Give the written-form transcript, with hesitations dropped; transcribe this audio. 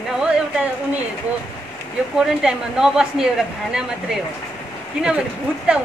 हो, एउटा उनीहरूको यो क्वारेन्टाइनमा नबस्ने एउटा भाना मात्रै हो, किनभने भूत त।